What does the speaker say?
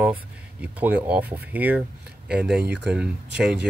Off, you pull it off of here, and then you can change it.